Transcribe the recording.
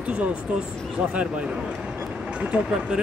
30 Ağustos Zafer Bayramı. Bu toprakları